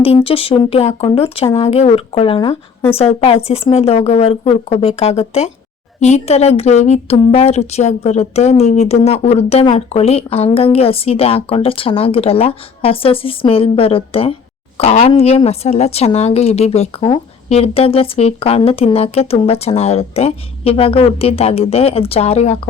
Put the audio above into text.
1 ಇಂಚು ಶುಂಠಿ ಹಾಕ್ಕೊಂಡು ಚೆನ್ನಾಗಿ ಹುರ್ಕೊಳ್ಳೋಣ. ಒಂದು ಸ್ವಲ್ಪ ಹಸಿ ಸ್ಮೆಲ್ ಹೋಗೋವರೆಗೂ ಹುರ್ಕೋಬೇಕಾಗುತ್ತೆ. ಈ ಥರ ಗ್ರೇವಿ ತುಂಬ ರುಚಿಯಾಗಿ ಬರುತ್ತೆ. ನೀವು ಇದನ್ನು ಹುರ್ದೆ ಮಾಡ್ಕೊಳ್ಳಿ. ಹಂಗಂಗೆ ಹಸಿದೆ ಹಾಕ್ಕೊಂಡ್ರೆ ಚೆನ್ನಾಗಿರಲ್ಲ, ಹಸಿ ಹಸಿ ಸ್ಮೆಲ್ ಬರುತ್ತೆ. ಕಾರ್ನ್ಗೆ ಮಸಾಲ ಚೆನ್ನಾಗಿ ಹಿಡಿಬೇಕು. ಹಿಡ್ದಾಗಲೇ ಸ್ವೀಟ್ ಕಾರ್ನ್ ತಿನ್ನೋಕ್ಕೆ ತುಂಬ ಚೆನ್ನಾಗಿರುತ್ತೆ. ಇವಾಗ ಹುರಿದಿದ್ದಾಗಿದೆ, ಜಾರಿಗೆ ಹಾಕೋ.